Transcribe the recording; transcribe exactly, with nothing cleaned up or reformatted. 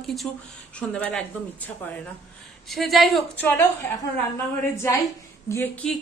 কিছু সন্ধ্যাবেলা একদম ইচ্ছা করে না। সে যাই হোক, চলো এখন রান্নাঘরে যাই, গিয়ে কি।